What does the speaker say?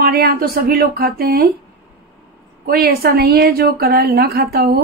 हमारे यहाँ तो सभी लोग खाते हैं, कोई ऐसा नहीं है जो करायल ना खाता हो।